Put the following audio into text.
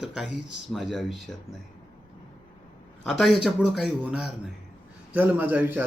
काहीच माझ्या आयुष्यात नाही, आता याच्या पुढं काही होणार नाही, झालं माझं आयुष्य.